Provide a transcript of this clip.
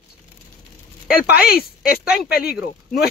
El país está en peligro.